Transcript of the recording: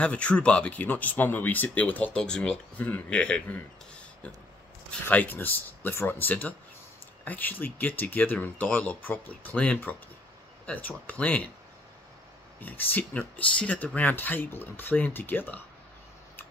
Have a true barbecue, not just one where we sit there with hot dogs and we're like, yeah, Fakeness left, right and centre. Actually get together and dialogue properly, plan properly. That's right, plan. You know, sit at the round table and plan together.